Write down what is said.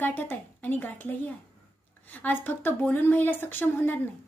गाठत आहे आणि गाठलंही आहे. आज फक्त बोलून महिला सक्षम होणार नाही.